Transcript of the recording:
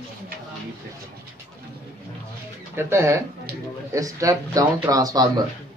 कहता है step down transformer.